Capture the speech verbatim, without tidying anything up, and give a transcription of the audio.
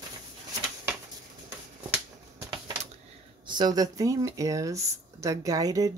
So the theme is the guided